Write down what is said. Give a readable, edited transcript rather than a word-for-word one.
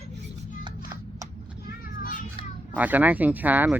อ๋อจะนั่งชิงช้าหนู